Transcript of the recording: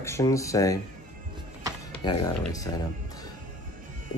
Directions say, yeah, I got it right side up.